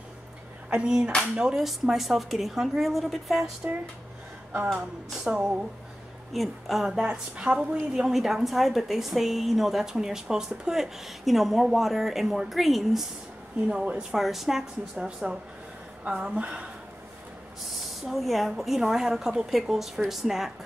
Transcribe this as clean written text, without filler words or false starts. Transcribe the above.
I mean, I noticed myself getting hungry a little bit faster. So, you know, that's probably the only downside, but they say, you know, that's when you're supposed to put, you know, more water and more greens, you know, as far as snacks and stuff. So yeah, you know, I had a couple pickles for a snack.